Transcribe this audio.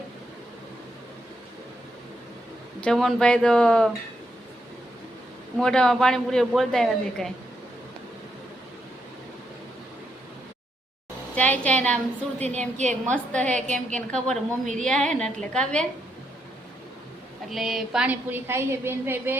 જમનભાઈ તો મોઢામાં પાણીપુરી બોલતા નથી કાંઈ. ચાય ચાય આમ સુરતીને એમ કે મસ્ત હે, કેમ કે એને ખબર મમ્મી રહ્યા હે ને એટલે કા બેન, એટલે પાણીપુરી ખાઈ છે બેન ભાઈ બે.